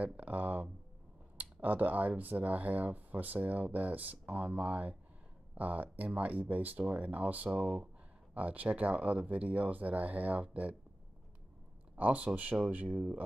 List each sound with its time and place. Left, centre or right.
0.0 s a sound: right
1.4 s speech: right
11.9 s speech: right
12.9 s speech: centre